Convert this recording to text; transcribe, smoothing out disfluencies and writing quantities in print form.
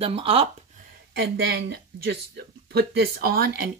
Them up and then just put this on and